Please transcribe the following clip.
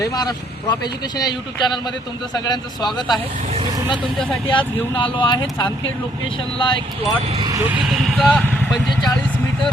जय Maharashtra. Prop education या YouTube चॅनलमध्ये तुमचं सगळ्यांचं स्वागत आहे. मी पुन्हा तुमच्यासाठी आज घेऊन आलो आहे चांदखेड लोकेशनला एक प्लॉट, जो की तुमचा 45 मीटर.